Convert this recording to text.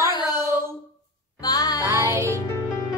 Bye. Bye.